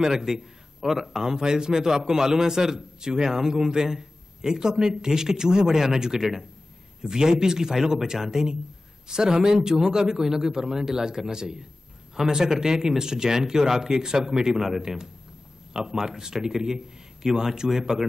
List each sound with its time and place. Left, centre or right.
0.0 s a man's voice: centre
1.2 s a man's voice: right